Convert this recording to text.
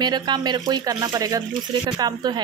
मेरा काम मेरे को ही करना पड़ेगा, दूसरे का काम तो है।